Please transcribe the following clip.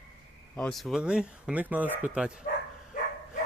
А ось вони, у них треба спитати.